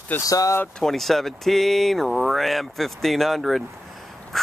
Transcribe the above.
This out, 2017 Ram 1500.